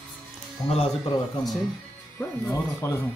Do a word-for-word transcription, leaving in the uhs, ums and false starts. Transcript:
Póngala así para la cámara. Sí. Bueno, ¿Las otras cuáles son?